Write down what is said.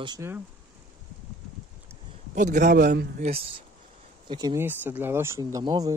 Właśnie. Pod grabem jest takie miejsce dla roślin domowych.